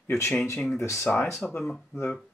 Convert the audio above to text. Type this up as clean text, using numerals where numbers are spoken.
You're changing the size of the